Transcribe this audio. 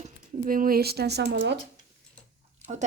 Wyjmuje się ten samolot. O.